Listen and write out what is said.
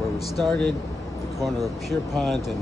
Where we started, the corner of Pierrepont and